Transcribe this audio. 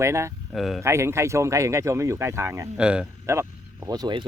วยนะ เออ ใครเห็นใครชมใครเห็นใครชมไม่อยู่ใกล้ทางไง เออ แล้วแบบโอ้โหสวย